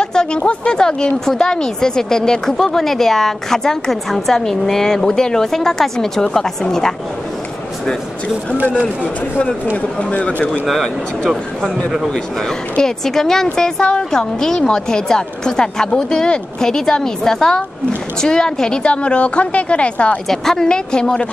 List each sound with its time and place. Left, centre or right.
0.0 s a woman's voice: centre
9.8 s a woman's voice: left
12.1 s a woman's voice: centre
20.2 s a woman's voice: centre